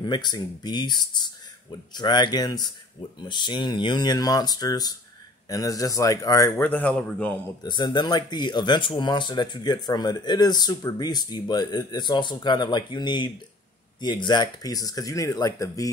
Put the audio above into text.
Mixing beasts with dragons with machine union monsters. And it's just like, all right, where the hell are we going with this? And then, like, the eventual monster that you get from it, it is super beasty, but it's also kind of like you need the exact pieces because you needed, like, the V